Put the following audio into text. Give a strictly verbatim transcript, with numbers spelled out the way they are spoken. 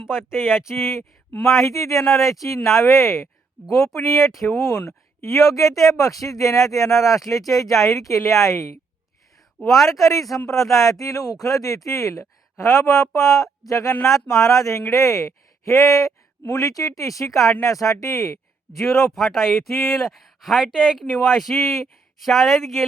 दाम्पत्य याची माहिती देणाऱ्याची नावे गोपनीय ठेवून योग्य ते बक्षीस देण्यात येणार असल्याचे जाहीर केले आहे. वारकरी संप्रदायातील उखळद येथील ह ब प जगन्नाथ महाराज हेंगडे हे मुलीची टीशी काढण्यासाठी झिरो फाटा येथील हायटेक निवासी शाळेत गेले.